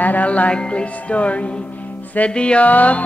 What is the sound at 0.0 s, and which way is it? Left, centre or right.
Music, left.